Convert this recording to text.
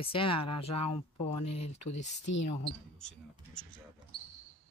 Siena era già un po' nel tuo destino. Io Siena la conosco già da.